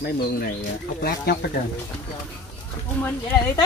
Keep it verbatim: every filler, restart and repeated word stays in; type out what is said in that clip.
Mấy mương này ốc lát nhóc hết trơn. Mình vậy là đi tới.